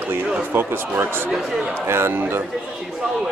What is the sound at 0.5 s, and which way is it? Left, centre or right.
A man's voice, right.